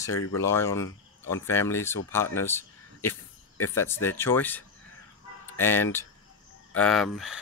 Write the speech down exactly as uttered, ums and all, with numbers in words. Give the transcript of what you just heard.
Rely on, on families or partners if if that's their choice. And um,